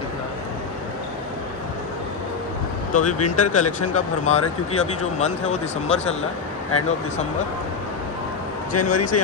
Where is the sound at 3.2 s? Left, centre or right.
Left.